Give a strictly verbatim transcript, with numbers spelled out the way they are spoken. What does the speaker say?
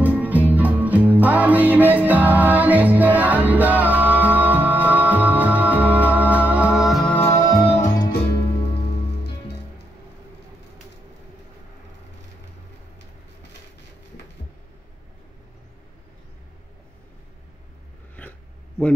A mí me están esperando. Bueno.